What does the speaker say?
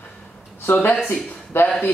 So that's it. That